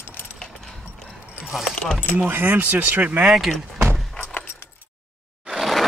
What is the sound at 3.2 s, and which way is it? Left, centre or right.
Speech, centre.